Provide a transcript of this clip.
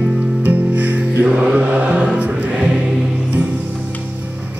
Your love remains.